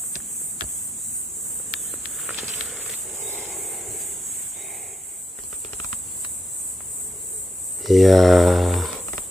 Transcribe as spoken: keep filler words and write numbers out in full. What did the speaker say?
이야.